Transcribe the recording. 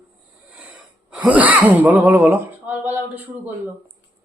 বলো বলো বলো। সকালবেলা উঠে শুরু করলো।